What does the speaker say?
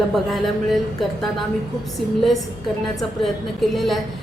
बघायला मिळेल. करताना आम्ही खूप सिमलेस करण्याचा प्रयत्न केलेला आहे.